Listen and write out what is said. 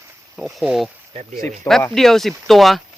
โอ้โห แป๊บเดียว 10 ตัว แป๊บเดียว10ตัว